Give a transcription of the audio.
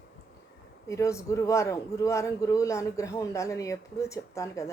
ఈరోజు గురువారం. గురువారం గురువుల అనుగ్రహం ఉండాలని ఎప్పుడూ చెప్తాను కదా.